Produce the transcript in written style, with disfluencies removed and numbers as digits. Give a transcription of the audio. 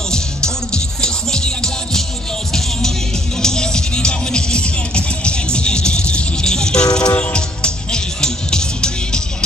Or the big face, really, I got two of those. I'm up in the city, I'm in the Crazy.